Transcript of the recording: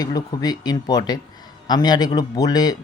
এগুলো খুবই ইম্পর্টেন্ট। আমি আর এগুলো বলে।